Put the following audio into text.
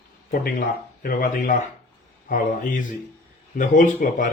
போட்டிங்களா? இப்போ பார்த்தீங்களா, அவ்வளோதான், ஈஸி. இந்த ஹோல்ஸ்குள்ளே பாருங்க.